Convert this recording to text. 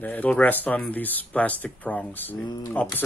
It'll rest on these plastic prongs, opposite.